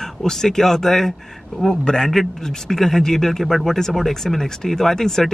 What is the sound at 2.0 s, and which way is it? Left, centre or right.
Speech, centre.